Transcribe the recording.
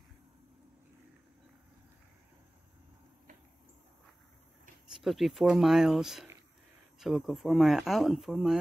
It's supposed to be 4 miles, so we'll go 4 miles out and 4 miles.